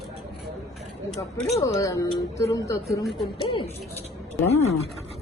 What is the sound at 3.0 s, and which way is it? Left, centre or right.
Speech, centre.